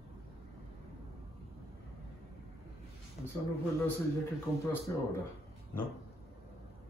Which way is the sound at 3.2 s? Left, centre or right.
Left.